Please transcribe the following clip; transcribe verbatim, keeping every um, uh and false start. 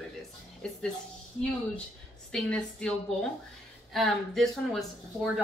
It is. It's this huge stainless steel bowl. Um, this one was four dollars.